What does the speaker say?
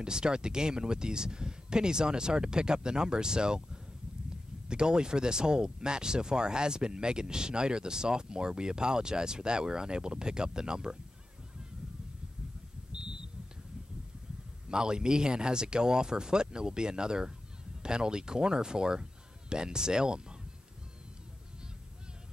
To start the game, and with these pennies on, it's hard to pick up the numbers, so the goalie for this whole match so far has been Megan Schneider, the sophomore. We apologize for that. We were unable to pick up the number. Molly Meehan has it go off her foot, and it will be another penalty corner for Bensalem.